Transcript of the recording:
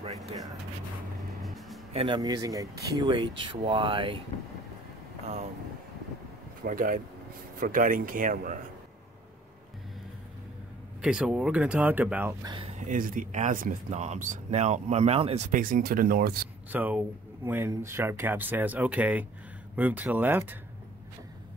Right there. And I'm using a QHY for my guide for guiding camera. Okay, so what we're going to talk about is the azimuth knobs. Now, my mount is facing to the north, so when SharpCap says, okay, move to the left,